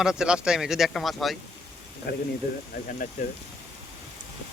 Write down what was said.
হচ্ছে লাস্ট টাইমে যদি একটা মাছ হয়। গাড়িকে নিয়ে যেতে হবে, না ভ্যান রাখতে হবে।